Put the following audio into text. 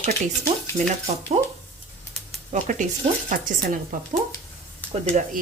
1 tea spoon మినప్పప్పు, 1 tea spoon పచ్చిశనగపప్పు, కొద్దిగా.